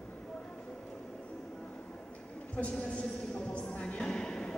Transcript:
Prosimy wszystkich o powstanie.